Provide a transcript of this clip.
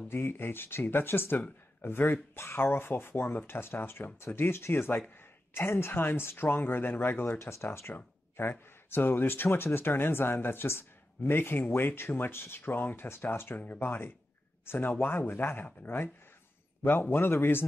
DHT. That's just a very powerful form of testosterone. So DHT is like 10 times stronger than regular testosterone, okay? So there's too much of this darn enzyme that's just making way too much strong testosterone in your body. So now why would that happen, right? Well, one of the reasons